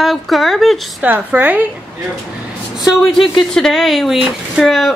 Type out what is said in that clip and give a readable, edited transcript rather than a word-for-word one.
Of garbage stuff, right? Yep. So we did good today. We threw out